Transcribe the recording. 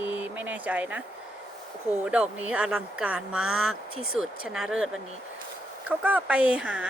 ไม่แน่ใจนะ โอ้โห ดอกนี้อลังการมากที่สุดชนะเลิศวันนี้ เขาก็ไปหา